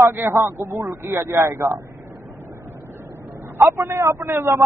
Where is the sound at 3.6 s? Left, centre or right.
Right.